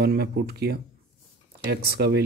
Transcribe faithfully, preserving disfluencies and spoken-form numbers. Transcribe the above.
में पुट किया, एक्स का वैल्यू।